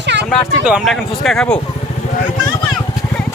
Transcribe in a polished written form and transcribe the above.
আমরা আসছি তো, আমরা এখন ফুচকা খাবো।